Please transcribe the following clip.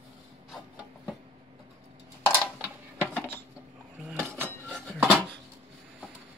Over that. There it is.